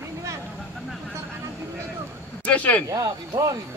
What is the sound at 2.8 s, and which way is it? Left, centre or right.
Speech, right.